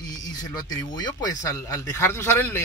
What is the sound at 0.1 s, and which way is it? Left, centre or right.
Speech, centre.